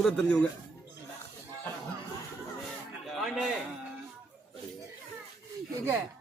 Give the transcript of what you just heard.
தெரிஞ்சவங்க. எங்க?